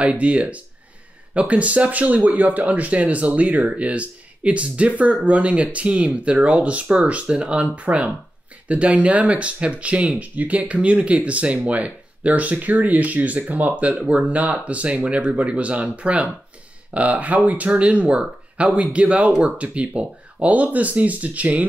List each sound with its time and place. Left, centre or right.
0.0 s speech: right